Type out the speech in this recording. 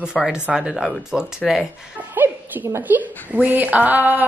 Before I decided I would vlog today. Hey, cheeky monkey. We are